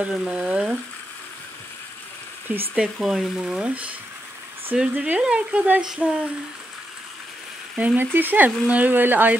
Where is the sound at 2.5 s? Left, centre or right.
Right.